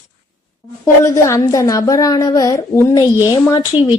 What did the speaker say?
அப்பொழுது அந்த நபரானவர் உன்னை ஏமாற்றி.